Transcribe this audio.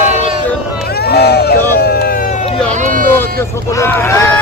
কি উৎসাহ, কি আনন্দ আজকে সকলের।